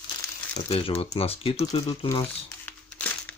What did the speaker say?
Опять же, вот носки тут идут у нас.